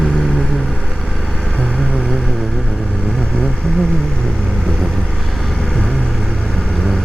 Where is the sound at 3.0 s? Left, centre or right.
Left.